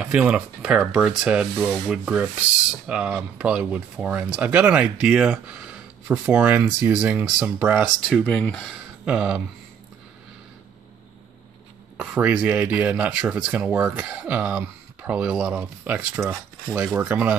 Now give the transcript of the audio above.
Feeling a pair of bird's head or wood grips, probably wood forends. I've got an idea for forends using some brass tubing. Crazy idea, not sure if it's going to work. Probably a lot of extra legwork. I'm gonna